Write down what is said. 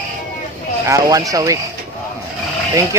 Once a week. Thank you.